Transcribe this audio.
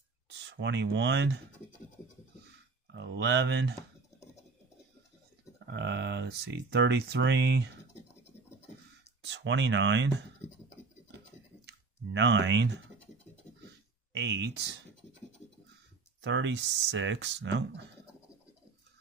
21, 11, let's see, 33, 29, 9, 8, 36, no.